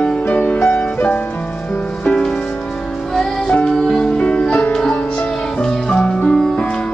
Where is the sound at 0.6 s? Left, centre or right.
Left.